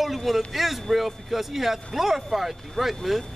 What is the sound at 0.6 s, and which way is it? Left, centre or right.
Speech, centre.